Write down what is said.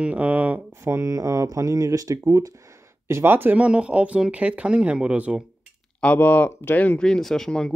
Von Panini richtig gut. Ich warte immer noch auf so einen Cade Cunningham oder so. Aber Jalen Green ist ja schon mal ein